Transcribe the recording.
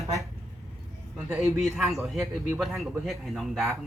ไป บางเทื่อไอ้บีทางก็เฮก ไอ้บีบ่ทางก็บ่เฮก ให้น้องดา